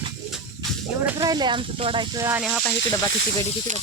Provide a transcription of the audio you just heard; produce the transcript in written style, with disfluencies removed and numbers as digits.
एवढंच राहिलंय आमचं तोडायचं. आणि हो का इकडं बाकीची गडी तिकडं.